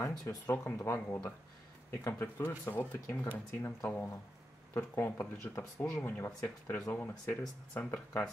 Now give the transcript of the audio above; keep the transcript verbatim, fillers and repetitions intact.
Гарантию сроком два года и комплектуется вот таким гарантийным талоном. Только он подлежит обслуживанию во всех авторизованных сервисных центрах Casio.